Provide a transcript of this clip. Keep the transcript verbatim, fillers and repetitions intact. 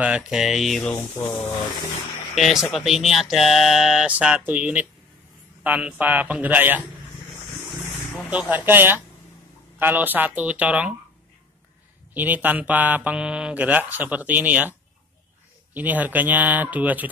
Sebagai rumput. Oke, seperti ini ada satu unit tanpa penggerak ya. Untuk harga ya, kalau satu corong ini tanpa penggerak seperti ini ya, ini harganya dua juta.